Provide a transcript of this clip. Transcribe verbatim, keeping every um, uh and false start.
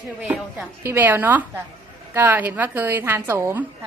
ชื่อเวลจ้ะ พี่เบลเนาะ จ้ะ ก็เห็นว่าเคยทานโสม